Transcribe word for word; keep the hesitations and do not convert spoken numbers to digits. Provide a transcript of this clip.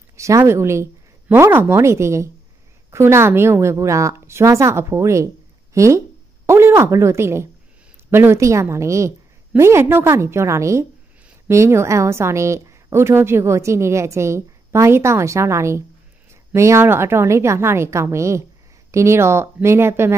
ရပြီဦးလေးမောတော့မောနေသေးရဲ့။ခုနမင်းကိုဝင်ဘူးတာရွာဆောင်အဖိုးတွေဟင်ဦးလေးတော့ဘလို့သိလဲ။ဘလို့သိရမှာလဲ။မင်းရဲ့နှုတ်ကနေပြောတာလေ။မင်းညိုအံ့ဩစွာနဲ့ဦးထွန်းဖြူကိုကြည့်နေတဲ့အချိန်ဘာကြီးတောင်းရောက်လာတယ်။မင်းကတော့အတော်လေးပြလှတဲ့ကောင်ပဲ။ဒီနေ့တော့မင်းလည်းပင်ပ